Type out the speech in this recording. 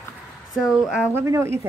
So let me know what you think.